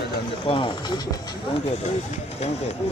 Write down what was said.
5 75 75.